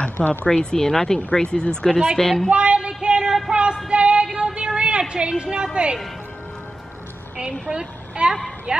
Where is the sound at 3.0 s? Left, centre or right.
Centre.